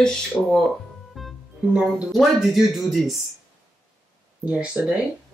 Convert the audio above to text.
Og When did you do this? Yesterday.